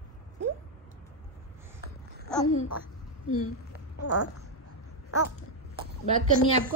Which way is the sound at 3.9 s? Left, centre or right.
Left.